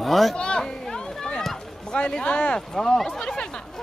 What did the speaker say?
Nei. Kom igjen. Bra, Elise. Og så må du følge med.